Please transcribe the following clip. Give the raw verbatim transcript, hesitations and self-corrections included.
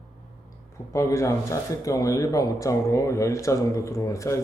붙박이장 짰을 경우에 일반 옷장으로 열 자 정도 들어오는 사이즈.